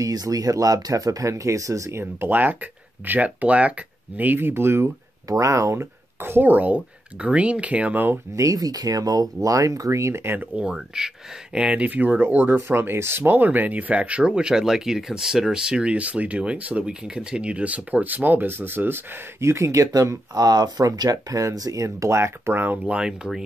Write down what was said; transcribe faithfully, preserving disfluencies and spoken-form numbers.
These Lihit Lab Tefa pen cases in black, jet black, navy blue, brown, coral, green camo, navy camo, lime green, and orange. And if you were to order from a smaller manufacturer, which I'd like you to consider seriously doing so that we can continue to support small businesses, you can get them uh, from JetPens in black, brown, lime green,